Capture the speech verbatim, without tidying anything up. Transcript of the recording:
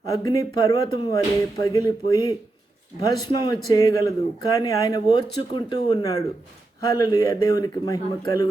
అగ్ని పర్వతం వలె పగిలిపోయి భస్మము చేయగలదు. కానీ ఆయన ఓర్చుకుంటూ ఉన్నాడు. హల్లెలూయా. దేవునికి మహిమ కలుగు.